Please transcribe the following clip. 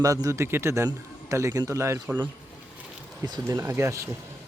বাঁধ যদি কেটে দেন তাহলে কিন্তু লাউয়ের ফলন কিছুদিন আগে আসে।